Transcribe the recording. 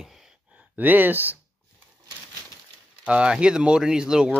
This, here the motor needs a little work.